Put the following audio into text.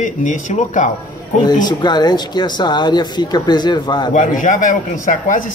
Neste local. Isso garante que essa área fica preservada. O Guarujá vai alcançar quase